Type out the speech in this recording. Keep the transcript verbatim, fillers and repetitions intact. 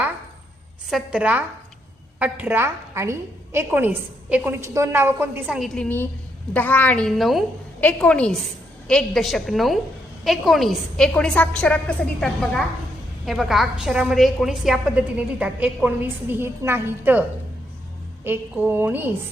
सतरा, अठरा आणि एकोणीस. एकोणीसची दोन नावं कोणती सांगितली मी? दहा आणि नऊ एकोणीस, एक दशक नऊ एकोणीस. एकोणीस अक्षरात कसं लिहितात बघा. हे बघा, अक्षरामध्ये एकोणीस या पद्धतीने लिहितात, एकोणवीस लिहित नाहीत. एकोणीस.